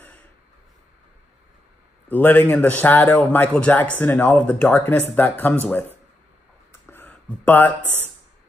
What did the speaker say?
Living in the shadow of Michael Jackson and all of the darkness that that comes with. But